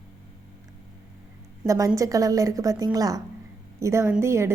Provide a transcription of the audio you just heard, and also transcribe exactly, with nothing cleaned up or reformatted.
இந்த மஞ்சள் கலரில் இருக்குது பார்த்தீங்களா, இதை வந்து எடு.